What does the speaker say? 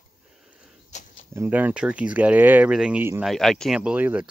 Them darn turkeys got everything eaten. I can't believe it.